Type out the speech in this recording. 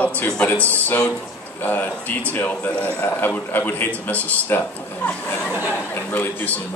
To, but it's so detailed that I would hate to miss a step and really do some.